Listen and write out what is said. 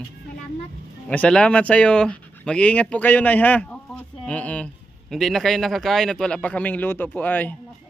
Salamat. Salamat sa iyo. Mag-iingat po kayo, Nay, ha? Opo, sir. Hindi na kayo nakakain at wala pa kaming luto po ay.